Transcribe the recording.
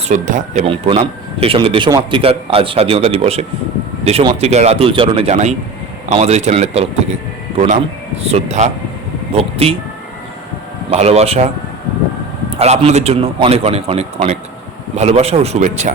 শ্রদ্ধা এবং প্রণাম। সেই সঙ্গে দেশমাতৃকার আজ স্বাধীনতা দিবসে দেশমাতৃকার রাতুল চরণে জানাই আমাদের এই চ্যানেলের তরফ থেকে প্রণাম, শ্রদ্ধা, ভক্তি, ভালোবাসা, আর আপনাদের জন্য অনেক অনেক অনেক অনেক ভালোবাসা ও শুভেচ্ছা।